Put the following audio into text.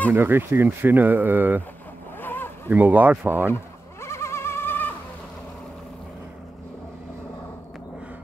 Mit einer richtigen Finne im Oval fahren.